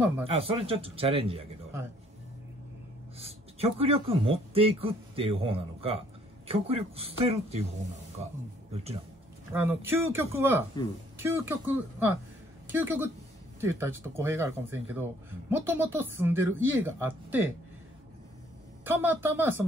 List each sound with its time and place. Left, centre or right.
0.2 s speech: centre
3.2 s speech: centre
9.5 s a woman's voice: centre
18.9 s speech: centre